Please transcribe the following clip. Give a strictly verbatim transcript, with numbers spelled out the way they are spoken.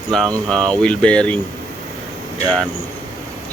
Ng ah, wheel bearing. Yan.